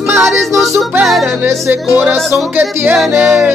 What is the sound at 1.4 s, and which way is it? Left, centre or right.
Speech, right.